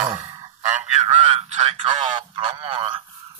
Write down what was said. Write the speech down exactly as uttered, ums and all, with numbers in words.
I'm getting ready to take off, but I'm gonna.